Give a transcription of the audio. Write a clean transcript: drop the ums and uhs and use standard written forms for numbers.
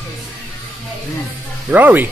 Where are we?